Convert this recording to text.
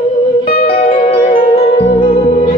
(no speech)